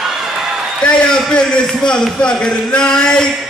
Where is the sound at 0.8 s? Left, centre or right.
Centre.